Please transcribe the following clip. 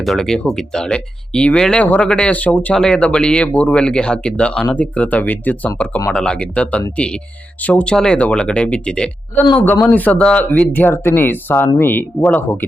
ಶೌಚಾಲಯದೊಳಗೆ ಹೋಗಿದ್ದಾಳೆ. ಈ ವೇಳೆ ಹೊರಗಡೆ ಶೌಚಾಲಯದ ಬಳಿಯೇ ಬೋರ್ವೆಲ್ಗೆ ಹಾಕಿದ್ದ ಅನಧಿಕೃತ ವಿದ್ಯುತ್ ಸಂಪರ್ಕ ಮಾಡಲಾಗಿದ್ದ ತಂತಿ ಶೌಚಾಲಯದ ಒಳಗಡೆ ಬಿದ್ದಿದೆ. ಅದನ್ನು ಗಮನಿಸದ ವಿದ್ಯಾರ್ಥಿನಿ ಸಾನ್ವಿ ಒಳ ಹೋಗಿದ್ದಾಳೆ.